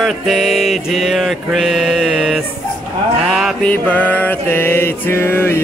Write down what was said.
Birthday, dear Chris. Happy birthday to you.